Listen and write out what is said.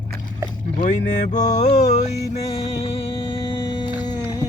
বইনে বইনে।